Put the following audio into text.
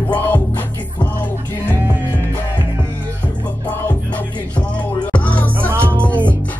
Roll, cookie flow, give me what you got. Strip a pole, smoking control. Come on.